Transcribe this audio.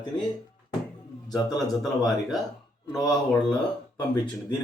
జతల జతల వారీగా నోవాహు ఓడలో పంపించిండు. దీని.